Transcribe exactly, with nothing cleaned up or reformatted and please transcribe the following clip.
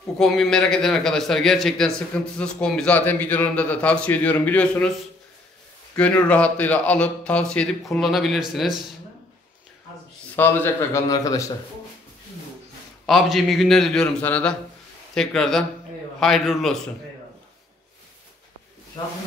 Bu kombi merak eden arkadaşlar, gerçekten sıkıntısız kombi. Zaten videolarımda da tavsiye ediyorum biliyorsunuz. Gönül rahatlığıyla alıp tavsiye edip kullanabilirsiniz. Sağlıcakla kalın arkadaşlar. Abiciğim iyi günler diliyorum sana da. Tekrardan Eyvallah. Hayırlı uğurlu olsun. Eyvallah. Rabbim.